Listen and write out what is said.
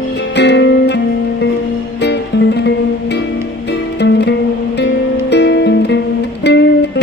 (no speech)